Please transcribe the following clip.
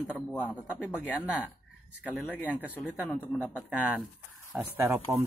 Terbuang. Tetapi bagi Anda sekali lagi yang kesulitan untuk mendapatkan styrofoam.